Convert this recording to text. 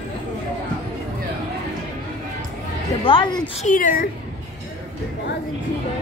The bar's a cheater. The bar's a cheater.